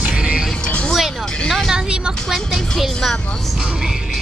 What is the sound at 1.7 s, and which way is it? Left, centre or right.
Vehicle, right.